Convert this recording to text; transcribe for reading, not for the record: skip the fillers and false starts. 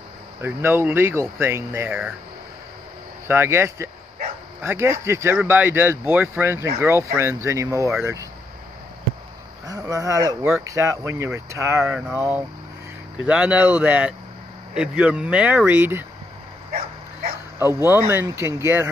There's no legal thing there. So I guess just everybody does boyfriends and girlfriends anymore. I don't know how that works out when you retire and all. Because I know that if you're married, a woman can get